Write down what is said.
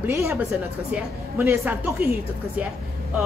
Hebben ze het gezegd. Meneer Santokhi heeft het gezegd.